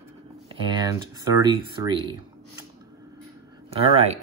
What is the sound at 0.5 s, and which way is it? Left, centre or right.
Speech, centre.